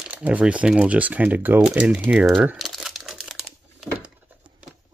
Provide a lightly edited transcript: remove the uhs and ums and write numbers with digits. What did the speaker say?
Everything will just kind of go in here.